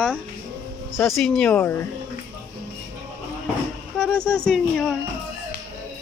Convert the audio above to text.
Sa senior. Para sa senior.